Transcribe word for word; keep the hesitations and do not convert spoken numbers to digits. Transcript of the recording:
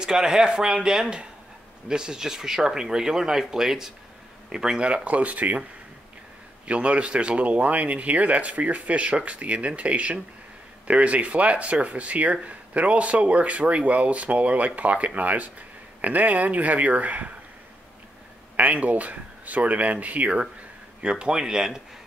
It's got a half round end. This is just for sharpening regular knife blades. Let me bring that up close to you. You'll notice there's a little line in here. That's for your fish hooks, the indentation. There is a flat surface here that also works very well with smaller, like pocket knives. And then you have your angled sort of end here, your pointed end.